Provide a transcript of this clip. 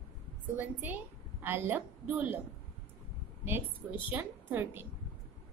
શું બનશે? આલક ઢોલક. Next question 13.